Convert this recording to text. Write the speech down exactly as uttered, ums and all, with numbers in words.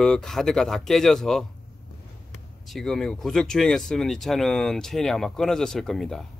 그 가드가 다 깨져서 지금 이거 고속 주행했으면 이 차는 체인이 아마 끊어졌을 겁니다.